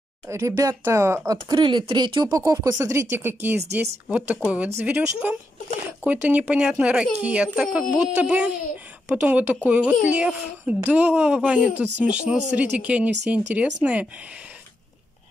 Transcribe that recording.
Ребята открыли третью упаковку. Смотрите, какие здесь. Вот такой вот зверюшка. Какой-то непонятная ракета, как будто бы. Потом вот такой вот лев. Да, Ваня, тут смешно. Смотрите, какие они все интересные.